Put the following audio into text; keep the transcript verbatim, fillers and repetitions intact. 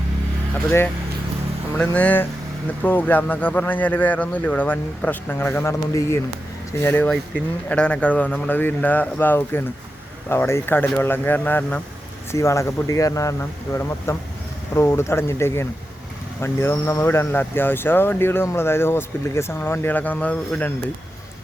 അപ്പോൾ ഇതേ നമ്മളിന്ന് ഇന്ന് പ്രോഗ്രാം എന്നൊക്കെ പറഞ്ഞു കഴിഞ്ഞാൽ വേറെ ഒന്നുമില്ല, ഇവിടെ വൻ പ്രശ്നങ്ങളൊക്കെ നടന്നുകൊണ്ടിരിക്കുകയാണ്. വെച്ച് കഴിഞ്ഞാൽ വൈപ്പിൻ എടവനക്കാട് ഭാഗം നമ്മുടെ വീടിന്റെ ഭാഗമൊക്കെയാണ്. അപ്പോൾ അവിടെ ഈ കടൽ വെള്ളം കയറുന്ന കാരണം, സീവാളൊക്കെ പൊട്ടി കയറുന്ന കാരണം ഇവിടെ മൊത്തം റോഡ് തടഞ്ഞിട്ടേക്കാണ്. വണ്ടികളൊന്നും നമ്മൾ വിടാനില്ല. അത്യാവശ്യ വണ്ടികൾ നമ്മൾ, അതായത് ഹോസ്പിറ്റൽ കേസ് അങ്ങനെയുള്ള വണ്ടികളൊക്കെ നമ്മൾ വിടുന്നുണ്ട്.